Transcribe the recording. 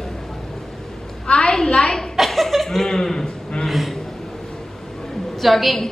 I like jogging.